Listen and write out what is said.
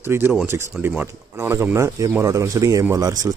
3016 வண்டி மாடல். அண்ணா வணக்கம்ண்ணா, AMR auto consulting, AMR அரசியல்.